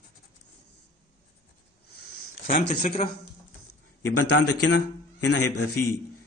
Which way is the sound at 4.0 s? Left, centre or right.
Left.